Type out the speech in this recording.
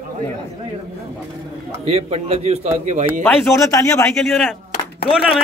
ये पंडित जी उस्ताद के भाई हैं। भाई जोरदार तालियां भाई के लिए, जोरदार।